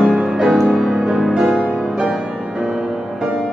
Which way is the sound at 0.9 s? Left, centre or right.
Centre.